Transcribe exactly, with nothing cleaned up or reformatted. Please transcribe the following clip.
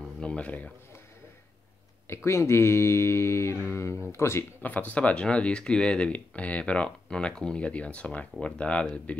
Non me frega. E quindi così ho fatto sta pagina, lì iscrivetevi, eh, però non è comunicativa, insomma, ecco, guardate, vi.